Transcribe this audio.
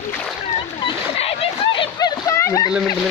മിണ്ടല്ലേ മിണ്ടല്ലേ.